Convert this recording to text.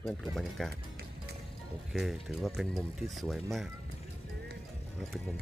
เพื่อนดูบรรยากาศ โอเค ถือว่าเป็นมุมที่สวยมาก ว่าเป็นมุม